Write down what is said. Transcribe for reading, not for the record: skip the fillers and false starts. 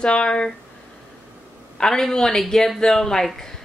Are. I don't even want to give them like